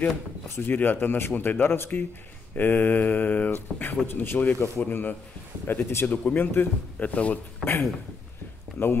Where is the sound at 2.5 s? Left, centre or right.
Left.